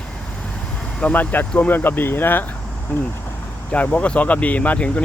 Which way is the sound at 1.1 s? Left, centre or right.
Left.